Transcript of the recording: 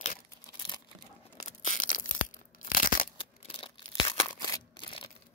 (no speech)